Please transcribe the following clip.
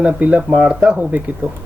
Fill up ಮಾಡ್ತಾ ಹೋಗಬೇಕಿತ್ತು.